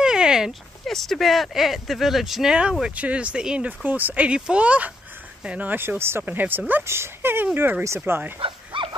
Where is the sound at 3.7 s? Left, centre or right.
Right.